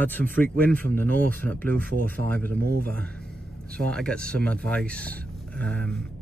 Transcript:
Had some freak wind from the north and it blew 4 or 5 of them over. So I had to get some advice.